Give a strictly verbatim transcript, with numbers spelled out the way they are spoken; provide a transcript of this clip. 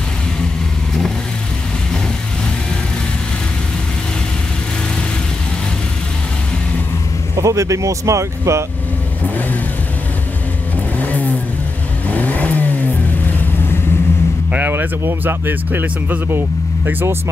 I thought there'd be more smoke, but... Okay, well, as it warms up, there's clearly some visible exhaust smoke.